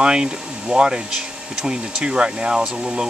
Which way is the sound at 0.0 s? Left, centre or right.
Right.